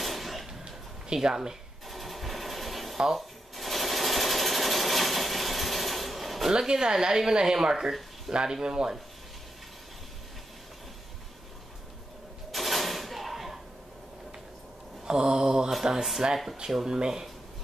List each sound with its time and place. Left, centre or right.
0.0 s a sound: centre
0.5 s a sound: centre
1.9 s machine gun: centre
3.0 s speech: centre
3.5 s sewing machine: centre
6.7 s speech: centre
12.4 s a sound: centre
15.0 s mantra: centre
15.8 s speech: centre